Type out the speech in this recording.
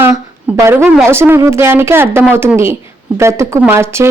బరువు మోసిన హృదయానికే అర్థమవుతుంది. బ్రతుకు మార్చే.